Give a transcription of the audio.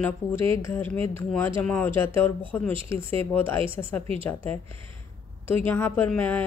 ना पूरे घर में धुआं जमा हो जाता है और बहुत मुश्किल से बहुत आहिस्ता सा फिर जाता है। तो यहाँ पर मैं।